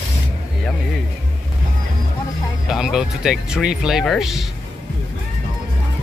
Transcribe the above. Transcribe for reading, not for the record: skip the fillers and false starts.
Yummy. So I'm going to take three flavors.